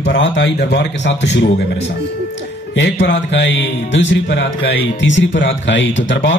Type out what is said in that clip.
बारात आई दरबार के साथ तो शुरू हो गए मेरे साथ। एक परात खाई, दूसरी परात खाई, तीसरी परात खाई, तो दरबार।